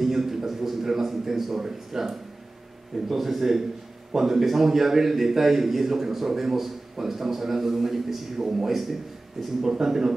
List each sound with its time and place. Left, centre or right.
0.0 s a man's voice: centre